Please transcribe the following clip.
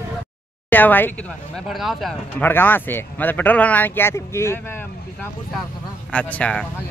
क्या भाई? मैं भड़गांव से आया हूँ। भड़गांव से, मतलब पेट्रोल भरवाने क्या थी कि? मैं विश्रामपुर से आया था ना। अच्छा।